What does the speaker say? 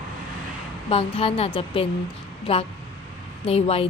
บางท่านอาจจะเป็นรัก ในวัย